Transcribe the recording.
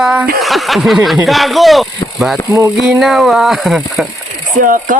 Gago! Ba't mo ginawa? Sa.